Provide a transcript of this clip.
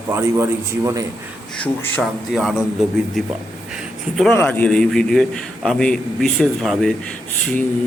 পারিবারিক জীবনে সুখ, শান্তি, আনন্দ বৃদ্ধি পাবে। সুতরাং আজকের এই ভিডিওয়ে আমি বিশেষভাবে সিংহ।